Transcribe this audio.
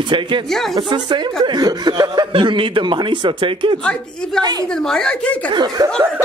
Take it? Yeah, it's the same thing. You need the money, so take it. If I need the money, I take it.